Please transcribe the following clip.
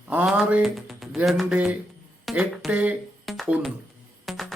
6281.